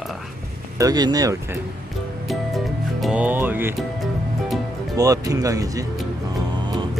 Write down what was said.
여기 있네요, 이렇게. 여기 뭐가 핑강이지?